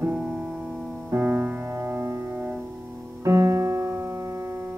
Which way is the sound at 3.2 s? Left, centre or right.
Right.